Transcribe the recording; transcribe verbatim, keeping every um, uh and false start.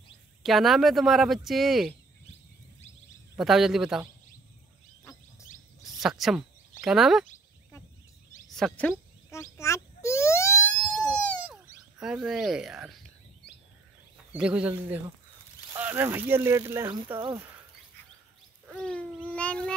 क्या नाम है तुम्हारा बच्चे? बताओ जल्दी बताओ। सक्षम। क्या नाम है? सक्षम। अरे यार देखो जल्दी देखो। अरे भैया लेट ले हम तो।